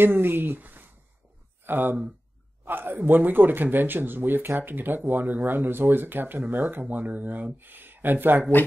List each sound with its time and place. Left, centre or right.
0.0 s speech: right